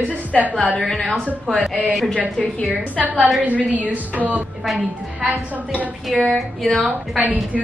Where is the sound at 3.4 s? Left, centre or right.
Right.